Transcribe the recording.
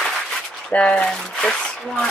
Then this one.